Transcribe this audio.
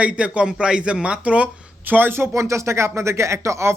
কম প্রাইসে মাত্র 650 টাকা আপনাদেরকে একটা।